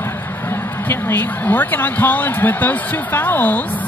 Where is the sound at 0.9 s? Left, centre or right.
Left.